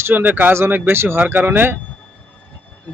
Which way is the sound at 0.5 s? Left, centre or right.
Right.